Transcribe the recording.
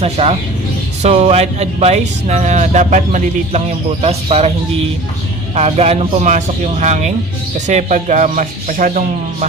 Na siya. So, I'd advise na dapat maliliit lang yung butas para hindi gaanong pumasok yung hangin. Kasi pag masyadong